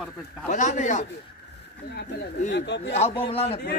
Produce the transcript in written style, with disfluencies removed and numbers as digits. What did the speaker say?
बजा ने यार। आओ बमला ने।